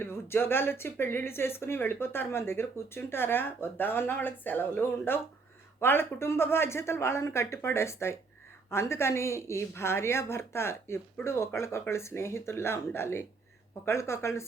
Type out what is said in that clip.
ఉద్యోగాలు వచ్చి పెళ్ళిళ్ళు చేసుకుని వెళ్ళిపోతారు, మన దగ్గర కూర్చుంటారా? వద్దామన్న వాళ్ళకి సెలవులు ఉండవు, వాళ్ళ కుటుంబ బాధ్యతలు వాళ్ళని కట్టిపడేస్తాయి. అందుకని ఈ భార్యాభర్త ఎప్పుడు ఒకరికొకళ్ళు స్నేహితుల్లా ఉండాలి, ఒకరికొకళ్ళు.